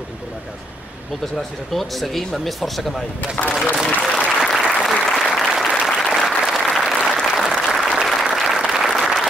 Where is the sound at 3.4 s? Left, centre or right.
Centre.